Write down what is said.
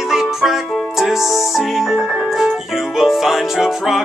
Practicing, you will find your progress.